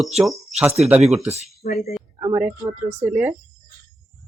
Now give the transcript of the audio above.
উচ্চ শাস্তির দাবি করতেছি। আমার একমাত্র ছেলে।